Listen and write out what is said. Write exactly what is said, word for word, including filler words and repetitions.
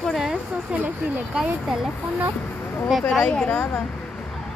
Por eso se le, si le cae el teléfono. Oh, pero hay grada.